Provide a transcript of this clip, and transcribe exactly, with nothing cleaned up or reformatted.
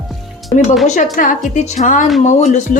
तुम्ही बघू शकता किती छान मऊ लुसलुशीत.